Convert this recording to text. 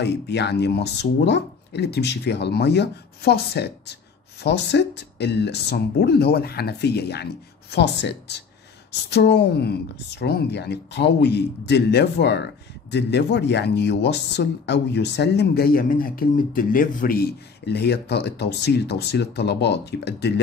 يعني ماسورة اللي بتمشي فيها المية. Faucet، faucet الصنبور اللي هو الحنفية يعني faucet. Strong، strong يعني قوي. Deliver، deliver يعني يوصل أو يسلم، جاية منها كلمة delivery اللي هي التوصيل، توصيل الطلبات، يبقى.